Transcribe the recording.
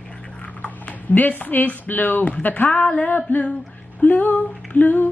This is blue, the color blue, blue, blue.